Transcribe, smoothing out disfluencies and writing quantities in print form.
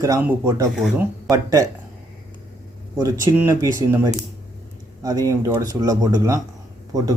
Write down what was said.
கிராம்பு போட்டால் போதும். பட்டை ஒரு சின்ன பீஸ் இந்த மாதிரி, அதையும் இப்படி உடச்சி உள்ளே போட்டுக்கலாம். போட்டு.